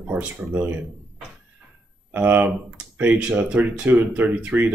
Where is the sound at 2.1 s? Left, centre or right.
Right.